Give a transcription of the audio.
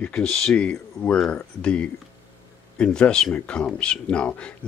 You can see where the investment comes. Now,